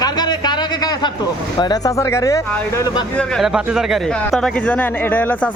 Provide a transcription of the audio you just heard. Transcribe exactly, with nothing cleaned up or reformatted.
কার গাড়ি কার আগে কার থাকতো? এটা চাচার গাড়ি, এটা হলো বাতিজার গাড়ি। এটা ভাতিজার গাড়ি। তাটা কি জানেন, এটা হলো চাচা।